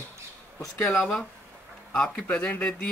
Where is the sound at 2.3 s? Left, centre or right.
Left.